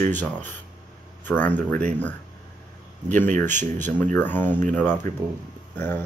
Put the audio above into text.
Shoes off, for I'm the Redeemer. Give me your shoes. And when you're at home, you know, a lot of people,